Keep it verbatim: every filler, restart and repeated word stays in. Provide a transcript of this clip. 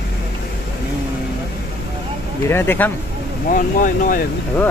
अनि भिडियोमा देखाम म म नहेर्ने। हो।